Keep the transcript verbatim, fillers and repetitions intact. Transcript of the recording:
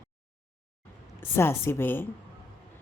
ಸಾಸಿವೆ.